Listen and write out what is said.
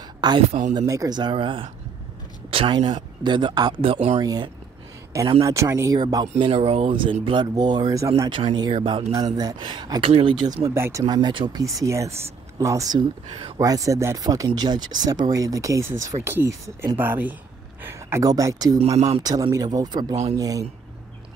iPhone, the makers are China. They're the Orient. And I'm not trying to hear about minerals and blood wars. I'm not trying to hear about none of that. I clearly just went back to my Metro PCS lawsuit where I said that fucking judge separated the cases for Keith and Bobby. I go back to my mom telling me to vote for Blong Yang.